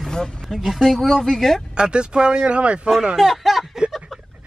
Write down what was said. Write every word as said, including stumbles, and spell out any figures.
You think we'll be good? At this point, I don't even have my phone on.